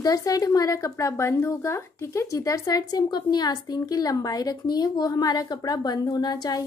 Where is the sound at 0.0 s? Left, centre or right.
Left.